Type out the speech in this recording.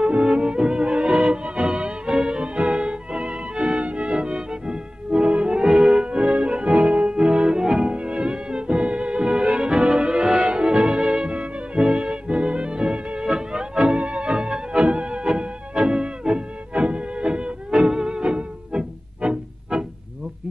Yo